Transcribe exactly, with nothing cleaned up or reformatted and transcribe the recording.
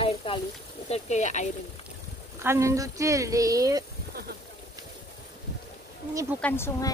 Air kali, itu kayak air ini. Kan itu cilik. Ini bukan sungai.